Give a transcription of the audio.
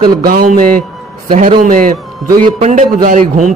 गांव में, शहरों में जो ये पंडे पुजारी घूमते।